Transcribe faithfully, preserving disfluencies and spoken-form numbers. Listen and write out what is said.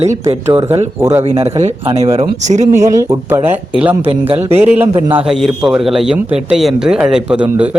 பெற்றோர்கள், உறவினர்கள் அனைவரும் சிறுமிகள் உட்பட இளம் பெண்கள், பேரிளம் பெண்ணாக இருப்பவர்களையும் பெட்டை என்று அழைப்பதுண்டு.